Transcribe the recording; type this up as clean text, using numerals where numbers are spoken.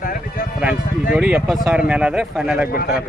Friends, ಈ ಜೋಡಿ 70,000 ಮೇಲಾದರೆ final ಆಗಿ ಬಿಡ್ತಾರೆ.